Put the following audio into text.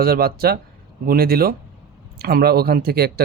হাজার বাচ্চা গুনে দিল। আমরা ওখান থেকে একটা।